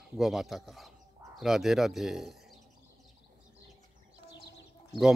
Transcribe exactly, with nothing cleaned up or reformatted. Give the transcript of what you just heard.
गौ माता का। राधे राधे। गौ।